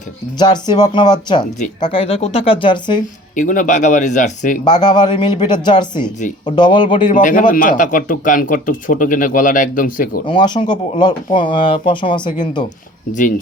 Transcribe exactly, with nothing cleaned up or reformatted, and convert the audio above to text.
Jersey বকনা বাচ্চা। জি। কাকা, এটা কোথাকার জার্সি? এগুলো বাঘাবাড়ি জার্সি। বাঘাবাড়ি মিল্কভিটার জার্সি। জি। ও ডবল বডির বকনা বাচ্চা। দেখেন না, মাথা কটুক, কান কটুক ছোট কিনা, গলাটা একদম সেকর। এবং অসংখ্য প- ল- প- আহ, পশম আছে কিন্তু। জি।